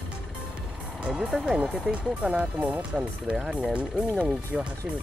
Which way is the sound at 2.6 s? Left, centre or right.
Right.